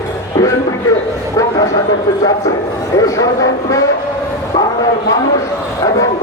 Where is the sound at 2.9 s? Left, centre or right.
Left.